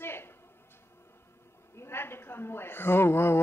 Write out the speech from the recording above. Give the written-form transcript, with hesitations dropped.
Sick. You had to come with. Oh, well.